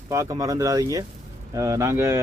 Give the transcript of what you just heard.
பார்க்க மறந்துடாதீங்க. நாங்கள்.